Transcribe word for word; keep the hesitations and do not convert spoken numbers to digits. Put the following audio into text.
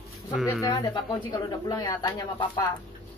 Besok Hmm. biasanya ada Pak Koji kalau udah pulang ya, tanya sama Papa.